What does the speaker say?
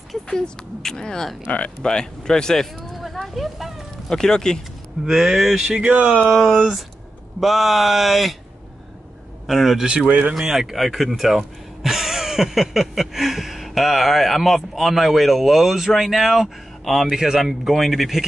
Kisses. I love you. All right, bye. Drive safe. You when I get back. Okie dokie. There she goes. Bye. I don't know, did she wave at me? I couldn't tell. All right, I'm off on my way to Lowe's right now because I'm going to be picking